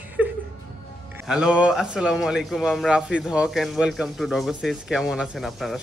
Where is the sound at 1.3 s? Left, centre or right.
Centre.